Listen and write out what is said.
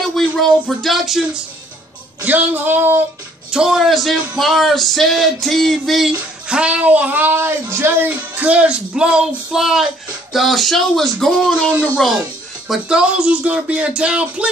We Roll Productions, Young Hog, Torres Empire, Said TV, How High, J Kush, Blow Fly. The show is going on the road. But those who's going to be in town, please.